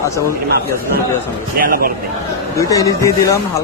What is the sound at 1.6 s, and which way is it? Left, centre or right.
Speech, right.